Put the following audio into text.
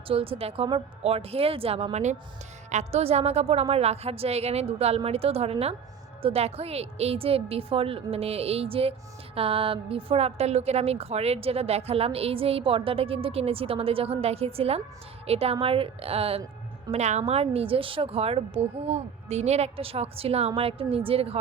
চলছে। দেখো আমার অঢেল জামা, মানে এত জামা কাপড় আমার রাখার জায়গা নেই, দুটো আলমারিতেও ধরে না। তো দেখো এই যে বিফোর, মানে এই যে বিফোর আফটার লুকের আমি ঘরের যেটা দেখালাম, এই যে এই পর্দাটা কিন্তু কিনেছি তোমাদের যখন দেখিয়েছিলাম, এটা আমার মানে আমার নিজস্ব ঘর, বহু দিনের একটা শখ ছিল আমার একটা নিজের ঘর।